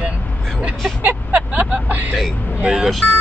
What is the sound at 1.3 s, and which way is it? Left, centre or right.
Speech, right.